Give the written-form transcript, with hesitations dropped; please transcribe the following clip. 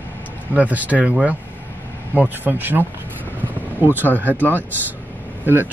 Leather steering wheel, multifunctional, auto headlights, electric.